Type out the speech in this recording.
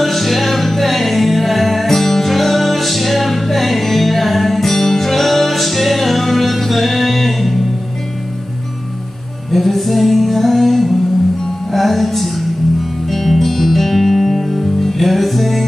Everything I crush everything, I crush everything. Everything I want, I take. Everything.